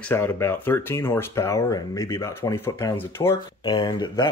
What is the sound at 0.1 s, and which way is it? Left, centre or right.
Speech, centre.